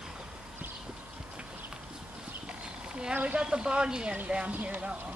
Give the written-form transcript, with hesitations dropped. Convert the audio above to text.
Yeah, we got the boggy end down here, don't we?